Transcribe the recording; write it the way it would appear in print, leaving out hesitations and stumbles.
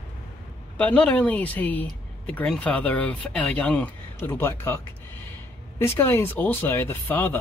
But not only is he the grandfather of our young little blackcock, this guy is also the father